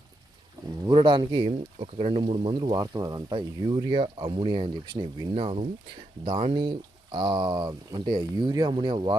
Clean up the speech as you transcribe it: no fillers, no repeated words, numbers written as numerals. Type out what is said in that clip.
ఊరడానికి ఒక 2-3 మందులు వాడుతున్నారంట. Urea, ammonia అని చెప్పేసి నేను విన్నాను. దాన్ని అంటే యూరియా, అమోనియా.